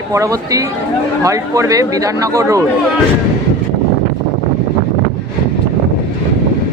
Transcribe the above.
পরবর্তী হল্ট পড়বে বিধাননগর রোড।